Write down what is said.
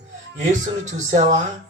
యేసుని చూసావా?